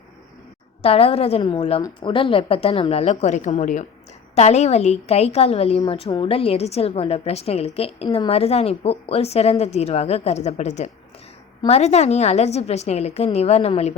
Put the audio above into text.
தடவுறதன் மூலம் உடல் வெப்பத்தை நம்மளால் குறைக்க முடியும். தலைவலி, கை கால் வலி மற்றும் உடல் எரிச்சல் போன்ற பிரச்சனைகளுக்கு இந்த மருதாணி பூ ஒரு சிறந்த தீர்வாக கருதப்படுது. மருதாணி அலர்ஜி பிரச்சனைகளுக்கு நிவாரணம்.